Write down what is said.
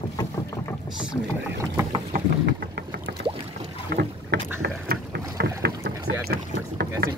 Bismillahirrahmanirrahim. Ngasih.